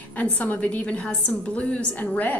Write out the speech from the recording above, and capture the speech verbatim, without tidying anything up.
And some of it even has some blues and red.